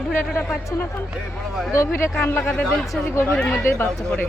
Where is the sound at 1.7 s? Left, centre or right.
Left.